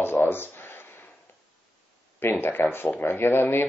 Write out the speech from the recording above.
Azaz pénteken fog megjelenni.